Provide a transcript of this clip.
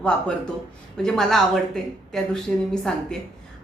वापरतो. म्हणजे मला आवडते त्या दृष्टीने मी सांगते.